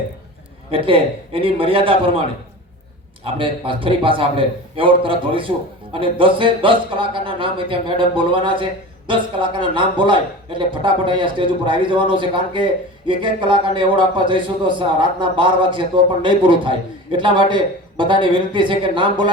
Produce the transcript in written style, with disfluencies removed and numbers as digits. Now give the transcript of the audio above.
એટલે એની મર્યાદા પ્રમાણે આપણે ફરી પાછા આપણે એવોર્ડ તરફ વળીશું અને 10એ 10 કલાકારના નામ અહીંયા મેડમ બોલવાના છે. 10 કલાકારના નામ બોલાય એટલે ફટાફટ અહીંયા સ્ટેજ ઉપર આવી જવાનો છે, કારણ કે એક એક કલાકારને એવોર્ડ આપવા જઈશું તો રાતના 12 વાગશે તો પણ નહીં પૂરું થાય. એટલા માટે બધાને વિનંતી છે કે નામ બોલાય.